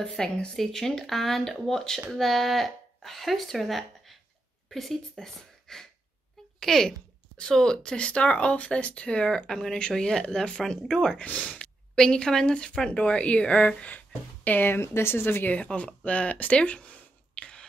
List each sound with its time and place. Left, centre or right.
0.0 s a woman's voice: centre; by 15.5 s left
15.5 s speech: left
17.4 s chewing: centre